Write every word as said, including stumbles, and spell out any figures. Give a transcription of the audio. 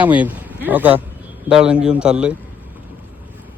माहीत हो का, दळण घेऊन चाललोय.